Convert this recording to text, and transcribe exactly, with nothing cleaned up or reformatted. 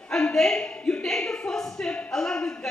And then you take the first step along with.